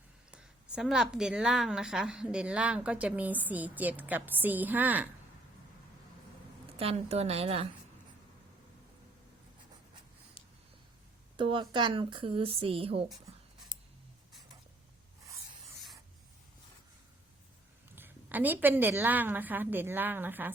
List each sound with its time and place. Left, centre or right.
0.3 s a woman's voice: centre
6.7 s speech: right
11.3 s speech: right
13.1 s a woman's voice: centre
17.9 s a woman's voice: centre